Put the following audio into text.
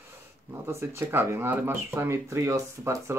No dosyć ciekawie, no ale masz przynajmniej trio z Barcelony.